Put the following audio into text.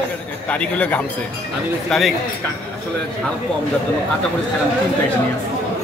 তারিখ হলে ঘামছে। আমি তারিখ আসলে ঝাল কম, যার জন্য কাঁচামরিচ খেলাম তিনটা এটা নিয়ে।